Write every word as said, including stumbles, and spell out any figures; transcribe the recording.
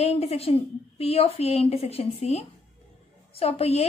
Intersection P of A intersection C. So அப்போ ஏ.